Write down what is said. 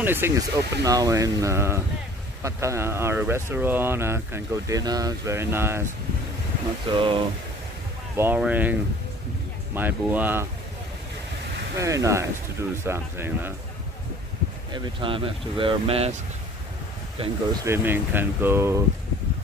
Only thing is open now in Pattaya are a restaurant. I can go dinner. It's very nice. Not so boring. Maibua. Very nice to do something. Huh? Every time I have to wear a mask. Can go swimming, can go.